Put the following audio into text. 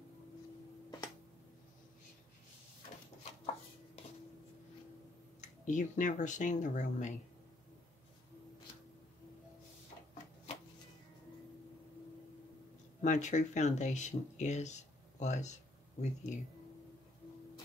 You've never seen the real me. My true foundation is, was with you.